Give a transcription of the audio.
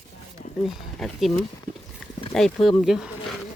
นี่อาติ๋มได้เพิ่มอยู่